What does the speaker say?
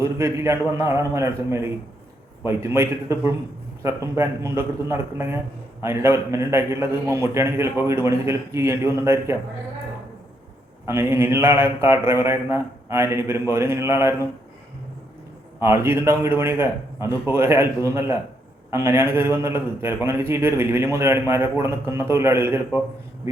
ഒരു ഗതിയില്ലാണ്ട് വന്ന ആളാണ് മലയാള സിനിമയിലേക്ക്. വൈറ്റും വൈറ്റിട്ടിട്ട് ഇപ്പോഴും ഷർട്ടും പാൻറ്റും മുണ്ടൊക്കെ എടുത്ത് നടക്കുന്നുണ്ടെങ്കിൽ അതിന് ഡെവലപ്മെൻറ്റ് ഉണ്ടാക്കിയിട്ടുള്ളത് മമ്മൂട്ടിയാണെങ്കിൽ ചിലപ്പോൾ വീട് പണി ചിലപ്പോൾ ചെയ്യേണ്ടി വന്നിട്ടുണ്ടായിരിക്കാം. അങ്ങനെ എങ്ങനെയുള്ള ആളായിരുന്നു? കാർ ഡ്രൈവറായിരുന്ന ആന്റണി പെരുമ്പാവൂർ എങ്ങനെയുള്ള ആളായിരുന്നു? ആൾ ചെയ്തിട്ടുണ്ടാവും വീട് പണിയൊക്കെ. അതൊന്നും ഇപ്പോൾ വേറെ അത്ഭുതമൊന്നുമല്ല. അങ്ങനെയാണ് കയറി വന്നുള്ളത്. ചിലപ്പോൾ അങ്ങനെ ചെയ്യേണ്ടി വരും. വലിയ വലിയ മുതലാളിമാരുടെ കൂടെ നിൽക്കുന്ന തൊഴിലാളികൾ ചിലപ്പോൾ.